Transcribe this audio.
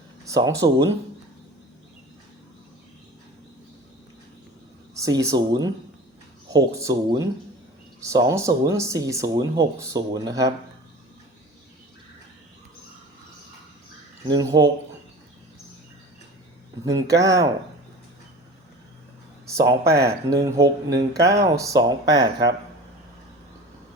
20 40 60 20 40 60 นะครับ 16 19 28 16 19 28 ครับ